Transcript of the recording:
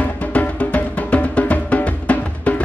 (no speech)